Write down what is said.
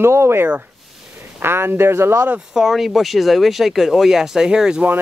Nowhere. And there's a lot of thorny bushes. I wish I could. Oh yes, here is one.